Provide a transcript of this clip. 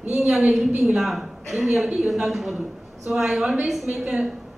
நீங்கள் அங்கே இருப்பீங்களா? நீங்கள் எனக்கு இருந்தால் போதும். So I always make a